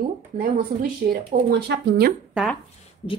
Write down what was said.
né? Uma sanduicheira ou uma chapinha, tá? De